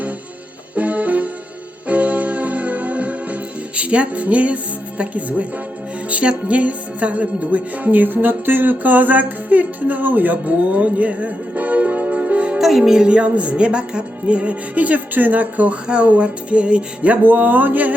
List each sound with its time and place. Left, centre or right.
0.8 s music: right
3.8 s speech: right
6.1 s music: right
12.5 s music: centre; by 17.2 s right
17.2 s music: right